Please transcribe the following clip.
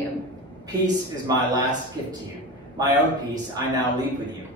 Peace is my last gift to you. My own peace I now leave with you.